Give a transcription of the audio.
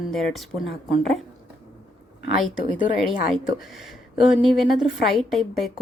1-2 spoon ಹಾಕ್ಕೊಂಡ್ರೆ ಆಯಿತು, ಇದು ರೆಡಿ ಆಯಿತು. ನೀವೇನಾದರೂ ಫ್ರೈ ಟೈಪ್ ಬೇಕು.